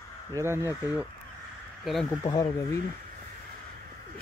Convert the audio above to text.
Eram în ea că eu eram cu paharul de vin.